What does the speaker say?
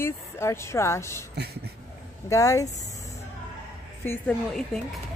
These are trash. Guys, please tell me what you think.